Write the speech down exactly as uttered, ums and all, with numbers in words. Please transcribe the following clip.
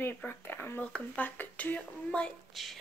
Me, Brooke, and welcome back to my channel.